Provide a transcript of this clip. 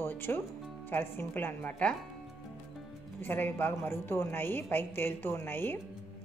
చాలా సింపుల్ అనమాట. చూసారా, ఇవి బాగా మరుగుతూ ఉన్నాయి, పైకి తేలుతూ ఉన్నాయి.